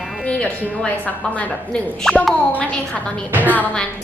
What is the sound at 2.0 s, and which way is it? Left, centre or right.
Speech, centre.